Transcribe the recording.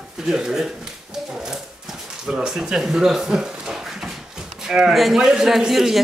Держи. Здравствуйте. Здравствуйте. Я не фотографирую, я.